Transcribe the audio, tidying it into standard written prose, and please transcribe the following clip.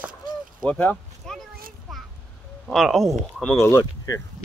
What, pal? Daddy, what is that? Oh, I'm gonna go look. Here.